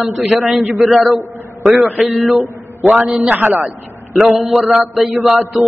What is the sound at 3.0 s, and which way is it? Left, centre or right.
Speech, centre.